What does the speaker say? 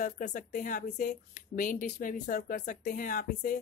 सर्व कर सकते हैं आप इसे, मेन डिश में भी सर्व कर सकते हैं आप इसे।